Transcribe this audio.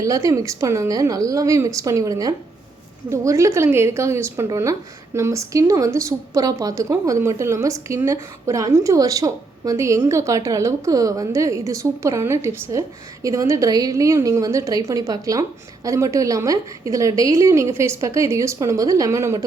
எல்லாத்தையும் மிக்ஸ் பண்ணுங்க. நல்லாவே மிக்ஸ் பண்ணி விடுங்க. இந்த உருளைக்கிழங்கு எதுக்காக யூஸ் பண்ணுறோன்னா, நம்ம ஸ்கின்னை வந்து சூப்பராக பார்த்துக்கும். அது மட்டும் இல்லாமல் ஸ்கின்னை ஒரு 5 வருஷம் வந்து எங்கே காட்டுற அளவுக்கு வந்து இது சூப்பரான டிப்ஸு. இது வந்து டெய்லியும் நீங்கள் வந்து ட்ரை பண்ணி பார்க்கலாம். அது மட்டும் இல்லாமல் இதில் டெய்லியும் நீங்கள் ஃபேஸ் பேக்கை இது யூஸ் பண்ணும்போது லெமனை மட்டும்.